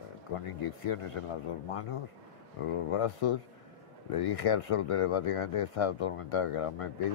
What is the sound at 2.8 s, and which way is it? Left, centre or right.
Speech, left.